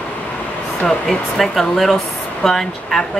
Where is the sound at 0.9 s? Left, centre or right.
Centre.